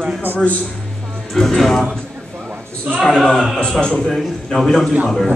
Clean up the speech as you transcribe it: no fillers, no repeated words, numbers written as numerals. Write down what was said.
Covers, but this is kind of a special thing. No, we don't do Mother.